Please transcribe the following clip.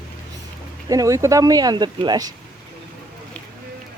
Beni uykudan mı uyandırdılar?